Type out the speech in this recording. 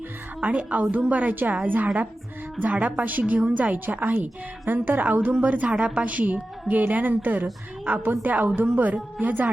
आणि औदुंबराच्या झाडापाशी घेऊन जायचे आहे. नंतर औदुंबर झाडापाशी गेल्यानंतर आपण त्या औदुंबर या.